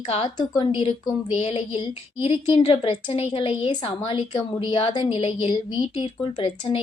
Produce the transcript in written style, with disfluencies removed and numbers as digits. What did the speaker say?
காத்து கொண்டிருக்கும் வேளையில் இருக்கின்ற பிரச்சனைகளையே சமாளிக்க முடியாத நிலையில் வீட்டிற்குள் பிரச்சனை.